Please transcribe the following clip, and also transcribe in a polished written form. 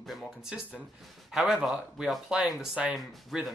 A bit more consistent. However, we are playing the same rhythm.